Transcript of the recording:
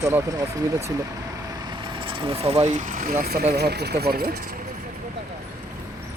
চলাফেরা অসুবিধা ছিল, সবাই রাস্তাটা ব্যবহার করতে পারবে।